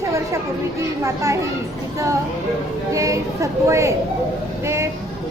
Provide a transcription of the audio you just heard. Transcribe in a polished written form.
वर्षापूर्वीची माता आहे, तिचं जे सत्व आहे ते.